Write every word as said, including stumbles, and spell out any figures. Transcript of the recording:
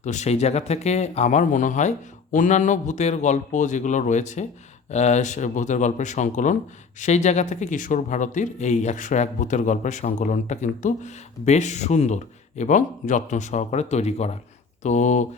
তো সেই জায়গা থেকে আমার মনে হয় অন্যান্য ভূতের গল্প যেগুলো রয়েছে, ভূতের গল্পের সংকলন, সেই জায়গা থেকে কিশোর ভারতীর এই একশো এক ভূতের গল্পের সংকলনটা কিন্তু বেশ সুন্দর এবং যত্ন সহকারে তৈরি করা। তো।